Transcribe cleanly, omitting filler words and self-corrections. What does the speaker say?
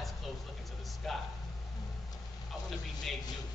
Eyes closed, looking to the sky. I want to be made new.